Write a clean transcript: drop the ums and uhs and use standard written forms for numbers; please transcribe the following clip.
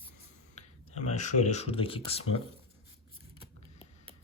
Hemen şöyle şuradaki kısmı.